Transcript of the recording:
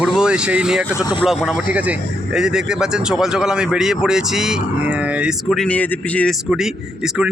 ঘুরবো সেই নিয়ে একটা ছোট্ট ব্লগ বানাবো, ঠিক আছে। এই যে দেখতে পাচ্ছেন সকাল সকাল আমি বেরিয়ে পড়েছি স্কুটি নিয়ে, যে পিসির স্কুটি।